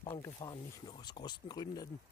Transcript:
Bahn gefahren, nicht nur aus Kostengründen.